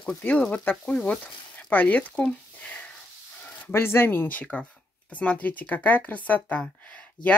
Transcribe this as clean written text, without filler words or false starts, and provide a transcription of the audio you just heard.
Купила вот такую вот палетку бальзаминчиков. Посмотрите, какая красота. Я